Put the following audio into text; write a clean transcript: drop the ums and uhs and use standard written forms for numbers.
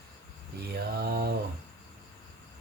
เดียว